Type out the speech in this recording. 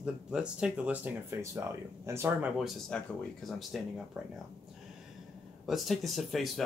Let's take the listing at face value. And sorry my voice is echoey because I'm standing up right now. Let's take this at face value.